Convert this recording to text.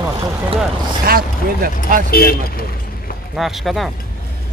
Мотор соза? 100% пас мотор. Нақш кардам.